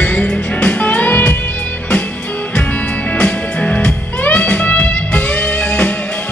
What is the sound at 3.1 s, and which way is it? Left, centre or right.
Music, left.